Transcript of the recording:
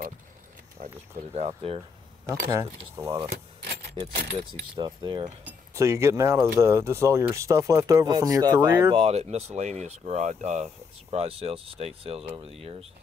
I just put it out there. Okay. Just a lot of itsy bitsy stuff there. So you're getting out of this is all your stuff left over from your career? I bought at miscellaneous garage sales, estate sales over the years.